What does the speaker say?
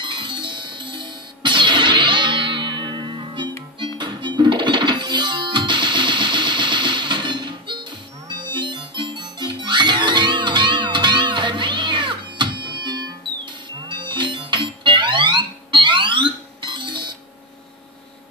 (no speech)